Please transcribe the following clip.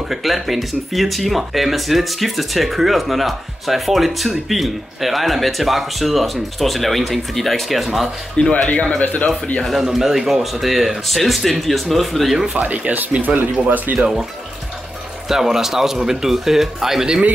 Køre glatbane, det er sådan 4 timer. Man skal lidt skiftes til at køre og sådan noget der, så jeg får lidt tid i bilen. Jeg regner med til at bare kunne sidde og sådan stort set lave ingenting, fordi der ikke sker så meget. Lige nu er jeg lige i gang med at vaske lidt op, fordi jeg har lavet noget mad i går, så det er selvstændigt og sådan noget flytter hjemmefra. Det er ikke altså, mine forældre, de bor faktisk lige derovre. Der hvor der er snavser på vinduet. Ej, men det er mega.